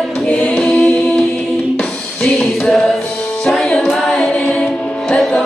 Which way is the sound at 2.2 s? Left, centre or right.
Centre.